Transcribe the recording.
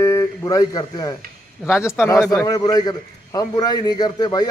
बुराई करते हैं, राजस्थान वाले बुराई करते, हम बुराई नहीं करते भाई।